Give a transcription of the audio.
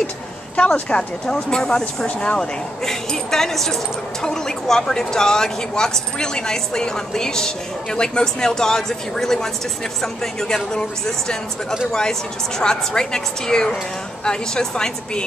Tell us, Katya, tell us more about his personality. Ben is just a totally cooperative dog. He walks really nicely on leash. You know, like most male dogs, if he really wants to sniff something, you'll get a little resistance, but otherwise he just trots right next to you. Yeah. He shows signs of being